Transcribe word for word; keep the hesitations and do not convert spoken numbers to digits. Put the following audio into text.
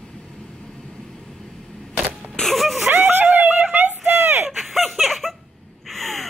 Ashley, you missed it!